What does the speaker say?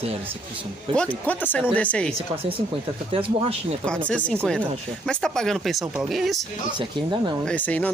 Zero, esse aqui funciona perfeito. Quanto tá saindo um desse aí? Esse é 450, tá até as borrachinhas, tá vendo? 450. Mas você tá pagando pensão pra alguém, é isso? Esse aqui ainda não, hein? Esse aí não.